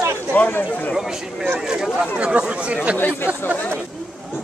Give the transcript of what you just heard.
რომის იმპერია, ეგ.